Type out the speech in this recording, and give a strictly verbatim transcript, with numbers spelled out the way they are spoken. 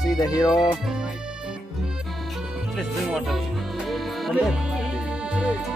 See the hero. Please bring water.